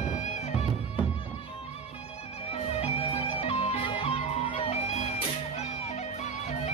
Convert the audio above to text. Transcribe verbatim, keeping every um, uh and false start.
(no speech)